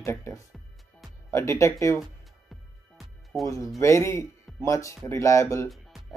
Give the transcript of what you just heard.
Detective. A detective who is very much reliable.